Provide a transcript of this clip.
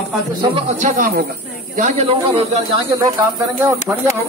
तो सब अच्छा काम होगा, यहाँ के लोगों का रोजगार, यहाँ के लोग काम करेंगे और बढ़िया होगा।